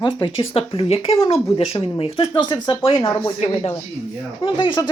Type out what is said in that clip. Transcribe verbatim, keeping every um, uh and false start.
Господи, чисто плю. Яке воно буде, що він миє? Хтось носив сапоги, на роботі видали. Я. Ну, та й що ти?